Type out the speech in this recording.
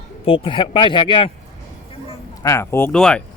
ผูกป้ายแท็กยัง ผูกด้วย